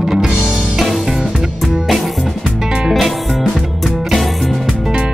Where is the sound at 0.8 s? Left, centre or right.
Centre.